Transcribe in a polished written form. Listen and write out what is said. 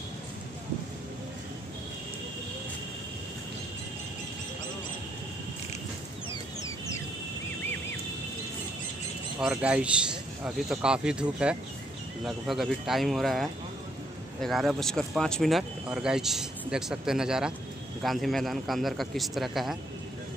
और गाइस अभी तो काफ़ी धूप है, लगभग अभी टाइम हो रहा है 11:05। और गाइस देख सकते हैं नज़ारा गांधी मैदान का अंदर का किस तरह का है।